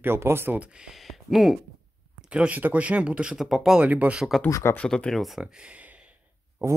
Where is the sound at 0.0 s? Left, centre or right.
Right.